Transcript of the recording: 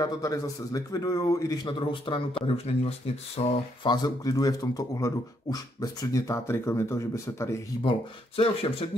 Já to tady zase zlikviduju, i když na druhou stranu tady už není vlastně co. Fáze úklidu je v tomto ohledu už bezpředmětná, tedy kromě toho, že by se tady hýbalo. Co je ovšem předmětné,